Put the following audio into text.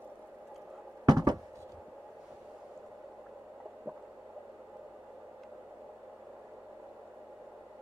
(no speech)